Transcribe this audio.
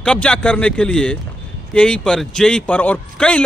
कब्जा करने के लिए एई पर, जेई पर और कई।